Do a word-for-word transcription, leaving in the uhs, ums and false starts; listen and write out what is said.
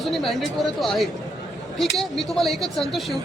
अजूनही मॅन्डेटवर तो आहे. ठीक आहे, मी तुम्हाला एकच सांगतो, शेवटी.